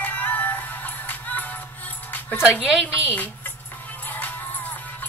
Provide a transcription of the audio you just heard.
It's like, yay me.